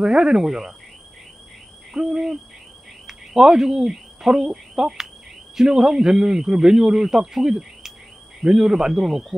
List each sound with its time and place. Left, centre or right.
0.0 s a man's voice: centre
2.0 s hoot: centre
3.1 s a man's voice: centre